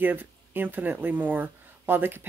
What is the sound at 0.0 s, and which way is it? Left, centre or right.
Speech, right.